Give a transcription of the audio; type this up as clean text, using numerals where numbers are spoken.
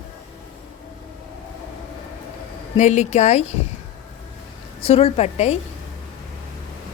நெல்லிக்காய், சுருள்பட்டை.